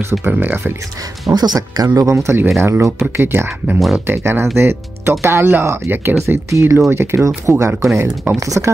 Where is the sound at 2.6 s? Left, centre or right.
Right.